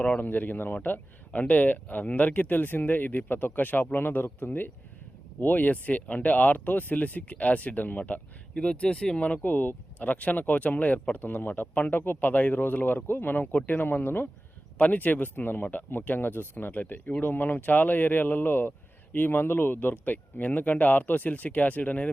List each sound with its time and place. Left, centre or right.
0.2 s speech: left
8.5 s speech: left